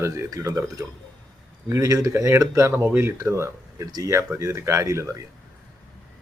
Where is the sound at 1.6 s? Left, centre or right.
Right.